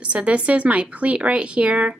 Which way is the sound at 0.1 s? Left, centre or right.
Right.